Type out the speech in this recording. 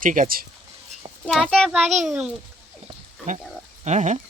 ঠিক আছে। যাতে পারি। হ্যাঁ হ্যাঁ।